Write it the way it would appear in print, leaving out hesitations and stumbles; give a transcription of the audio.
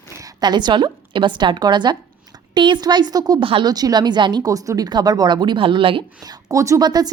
তাহলে চলো এবার স্টার্ট করা যাক। টেস্ট ওয়াইজ তো খুব ভালো ছিল, আমি জানি কস্তুরীর খাবার বরাবরই ভালো লাগে। কচু পাতা।